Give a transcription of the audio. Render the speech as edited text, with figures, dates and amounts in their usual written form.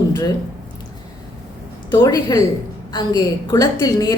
3. தோழிகள் அங்கே குளத்தில்.